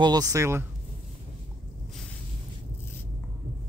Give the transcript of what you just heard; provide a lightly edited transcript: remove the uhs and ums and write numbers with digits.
Оголосили.